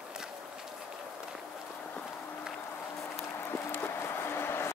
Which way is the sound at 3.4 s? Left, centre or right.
Left.